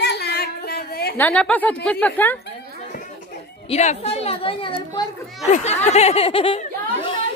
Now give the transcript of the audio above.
Nana, pasa pues para acá. Mira. Soy la dueña del puerco.